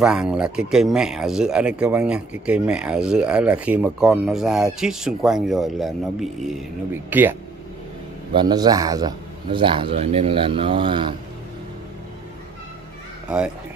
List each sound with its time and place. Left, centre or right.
0.0 s a man's voice: centre